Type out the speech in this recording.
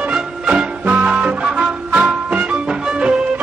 (no speech)